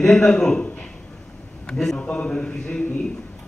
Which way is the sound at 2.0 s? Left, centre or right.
Left.